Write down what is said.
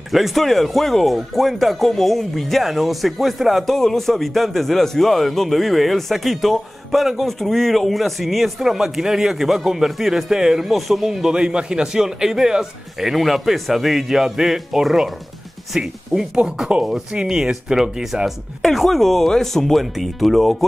La historia del juego cuenta cómo un villano secuestra a todos los habitantes de la ciudad en donde vive el Saquito para construir una siniestra maquinaria que va a convertir este hermoso mundo de imaginación e ideas en una pesadilla de horror. Sí, un poco siniestro quizás. El juego es un buen título, con